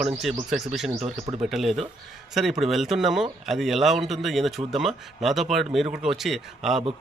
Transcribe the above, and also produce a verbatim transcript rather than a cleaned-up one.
నుంచి books exhibition ఇంతవరకు ఎప్పుడు పెట్టలేదు. సరే, ఇప్పుడు వెళ్తున్నాము, అది ఎలా ఉంటుందో ఏదో చూద్దామా. నాతో పాటు మీరు కూడా వచ్చి ఆ బుక్.